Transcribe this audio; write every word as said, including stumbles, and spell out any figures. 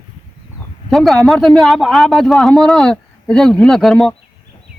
કેમ કે અમારે તો મેં આ આ બાજુ અમારા જે જૂના ઘરમાં.